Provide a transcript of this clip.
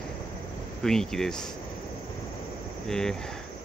雰囲気です。